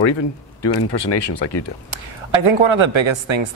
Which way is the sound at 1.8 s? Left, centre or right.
Right.